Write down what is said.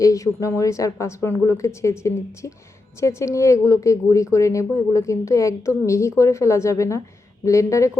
এই শুকনো মরিচ আর পাঁচফোড়নগুলোকে ছেঁচে নিচ্ছি। ছেঁচে নিয়ে এগুলোকে গুঁড়ি করে নেব। এগুলো কিন্তু একদম মিহি করে ফেলা যাবে না, ব্লেন্ডারে।